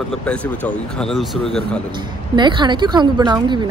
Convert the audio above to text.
मतलब पैसे बचाओगी, खाना दूसरों के घर खा लोगी। नहीं, खाना क्यों खाऊंगी, बनाऊंगी भी।